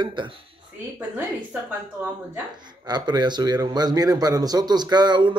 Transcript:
Sí, pues no he visto cuánto vamos ya. Ah, pero ya subieron más. Miren, para nosotros cada uno.